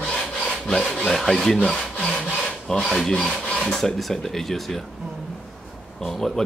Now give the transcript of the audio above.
Like hygiene lah. Oh, hygiene. This side the edges here. Oh, what?